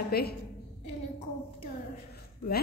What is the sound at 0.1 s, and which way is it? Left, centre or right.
Speech, left.